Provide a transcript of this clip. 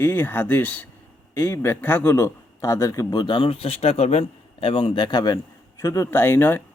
এই হাদিস, এই ব্যাখ্যাগুলো তাদেরকে বোঝানোর চেষ্টা করবেন এবং দেখাবেন। শুধু তাই নয়।